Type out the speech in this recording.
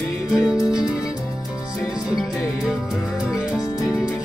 Since the day of her arrest, maybe we